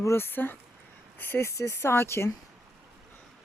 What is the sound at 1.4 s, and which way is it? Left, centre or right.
Speech, left.